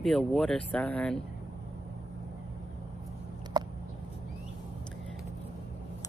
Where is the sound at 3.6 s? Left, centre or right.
Centre.